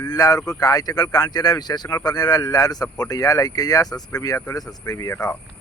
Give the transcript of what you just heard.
എല്ലാവർക്കും കാഴ്ചകൾ കാണിച്ചു തരാം, വിശേഷങ്ങൾ പറഞ്ഞു തരാം. എല്ലാവരും സപ്പോർട്ട് ചെയ്യുക, ലൈക്ക് ചെയ്യുക, സബ്സ്ക്രൈബ് ചെയ്യാത്തവർ സബ്സ്ക്രൈബ് ചെയ്യുക കേട്ടോ.